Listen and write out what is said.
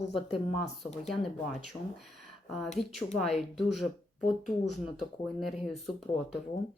Масово я не бачу. Відчувають дуже потужну таку енергію супротиву.